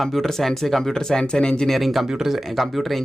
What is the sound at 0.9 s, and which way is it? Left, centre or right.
Speech, centre.